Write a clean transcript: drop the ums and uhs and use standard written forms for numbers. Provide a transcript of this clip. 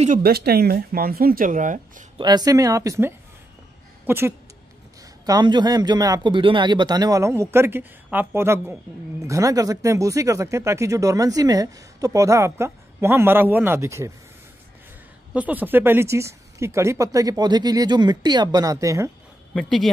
जो best time है, monsoon चल रहा है, तो ऐसे में आप इसमें कुछ काम जो है जो मैं आपको वीडियो में आगे बताने वाला हूँ वो करके आप पौधा घना कर सकते हैं, बूसी कर सकते हैं, ताकि जो डोरमेंसी में है तो पौधा आपका वहाँ मरा हुआ ना दिखे। दोस्तों सबसे पहली चीज़ कि कढ़ी पत्ते के पौधे के लिए जो मिट्टी आप बनाते हैं, मिट्टी की।